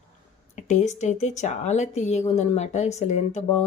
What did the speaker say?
Taste అయితే చాలా తీయగా ఉందనమాట. అసలు ఎంత బాగుంది.